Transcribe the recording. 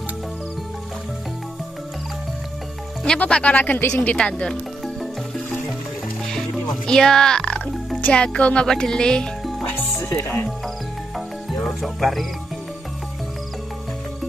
Nyapa Pak ora genti sing ditandur? Ya jagung apa dele? Ya sok bar iki.